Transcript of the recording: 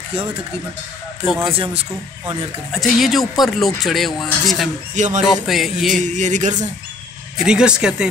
किया हुआ तकरीबन, फिर वहाँ से हम इसको ऑन एयर करेंगे। अच्छा, ये जो ऊपर लोग चढ़े हुए हैं जी, ये हमारे टॉप पे, ये रिगर्स हैं। रिगर्स कहते हैं।